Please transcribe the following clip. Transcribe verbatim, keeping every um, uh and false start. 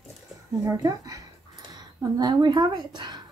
There we go. And there we have it.